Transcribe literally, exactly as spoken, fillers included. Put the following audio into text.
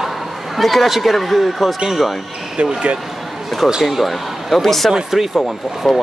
They could actually get a really close game going. They would get A close game going. It'll be seven three for one for one.